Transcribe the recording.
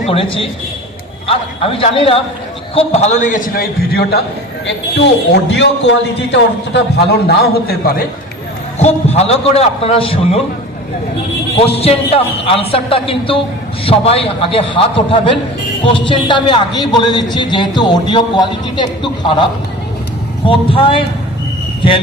করেছি। আর আমি জানি না, খুব ভালো লেগেছিল এই ভিডিওটা। একটু অডিও কোয়ালিটিটা অতটা ভালো না হতে পারে, খুব ভালো করে আপনারা শুনুন। কোশ্চেনটা, আনসারটা কিন্তু সবাই আগে হাত ওঠাবেন। কোশ্চেনটা আমি আগেই বলে দিচ্ছি, যেহেতু অডিও কোয়ালিটিটা একটু খারাপ। কোথায়?